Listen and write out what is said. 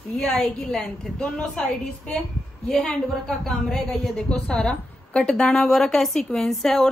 ये आएगी लेंथ, दोनों साइड इस पे ये हैंडवर्क का काम रहेगा। ये देखो सारा कटदाना वर्क है, सीक्वेंस है और।